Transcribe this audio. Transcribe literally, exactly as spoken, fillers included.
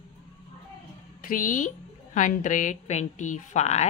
Three hundred twenty five.